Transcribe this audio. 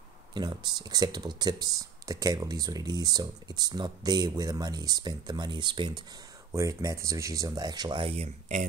You know, it's acceptable tips. The cable is what it is, so it's not there where the money is spent. The money is spent where it matters, which is on the actual IEM. And